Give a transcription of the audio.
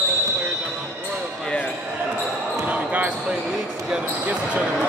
Players that were on the Royals last year. You know, you guys play leagues together and against each other.